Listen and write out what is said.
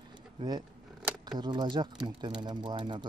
Ve kırılacak muhtemelen bu aynada.